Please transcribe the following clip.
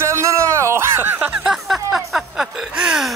Zenden hem wel.